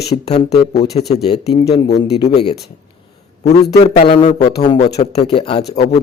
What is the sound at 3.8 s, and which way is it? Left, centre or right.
A man's voice, left.